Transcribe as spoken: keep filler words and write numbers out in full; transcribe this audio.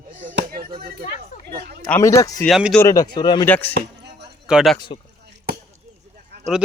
আমি ডাকছি, আমি তো ওরে ডাকছি, ওরে আমি ডাকছি। কয় ডাকছো? ওরে।